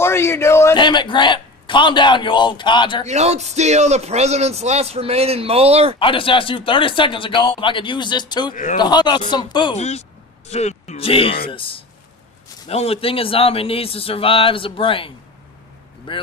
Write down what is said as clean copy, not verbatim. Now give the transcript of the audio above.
What are you doing? Damn it, Grant. Calm down, you old codger. You don't steal the president's last remaining molar. I just asked you 30 seconds ago if I could use this tooth to hunt us some food. Jesus. The only thing a zombie needs to survive is a brain.